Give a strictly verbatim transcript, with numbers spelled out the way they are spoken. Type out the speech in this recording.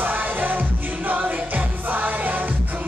Fighter, you know they can fight.